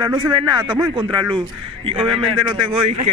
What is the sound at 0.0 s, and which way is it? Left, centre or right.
A man's voice, centre.